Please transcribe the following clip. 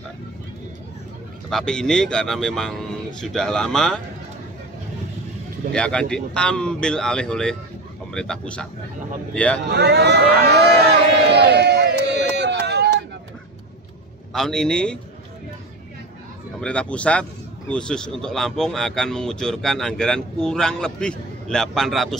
Tetapi ini karena memang sudah lama, ya akan diambil alih oleh pemerintah pusat. Ya. Tahun ini pemerintah pusat khusus untuk Lampung akan mengucurkan anggaran kurang lebih 800.